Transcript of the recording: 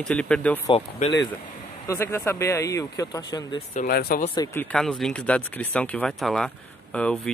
Ele perdeu o foco, beleza? Se você quiser saber aí o que eu tô achando desse celular, é só você clicar nos links da descrição que vai estar lá o vídeo.